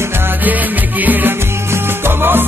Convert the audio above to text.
Nadie me quiere a mí. Como